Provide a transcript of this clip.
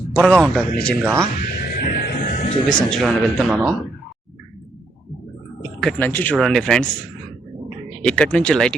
సూపర్గా ఉంటుంది నిజంగా. చూపిస్తాను చూడండి, వెళ్తున్నాను. ఇక్కడి నుంచి చూడండి ఫ్రెండ్స్, ఇక్కడి నుంచి లైటింగ్.